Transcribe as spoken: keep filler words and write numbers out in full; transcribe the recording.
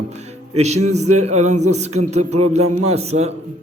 Eşinizle aranızda sıkıntı, problem varsa